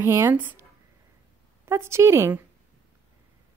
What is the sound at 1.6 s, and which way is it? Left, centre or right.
Speech, centre.